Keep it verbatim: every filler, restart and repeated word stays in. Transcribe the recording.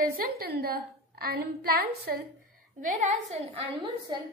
Present in the anim- plant cell, whereas in animal cell.